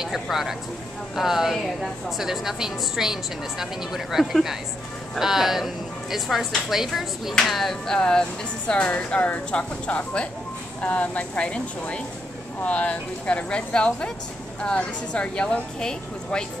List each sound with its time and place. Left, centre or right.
0.0 s a woman's voice: centre